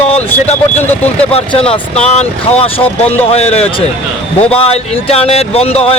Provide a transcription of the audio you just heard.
জল সেটা পর্যন্ত তুলতে পারছে না, স্নান খাওয়া সব বন্ধ হয়ে রয়েছে, মোবাইল ইন্টারনেট বন্ধ হয়ে।